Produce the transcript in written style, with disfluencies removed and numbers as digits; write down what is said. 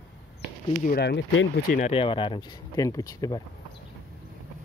பிஞ்சு விட ஆரம்பிச்சு தேன் பூச்சி நிறையா வர ஆரம்பிச்சிச்சு. தேன் பூச்சி இது பாரு.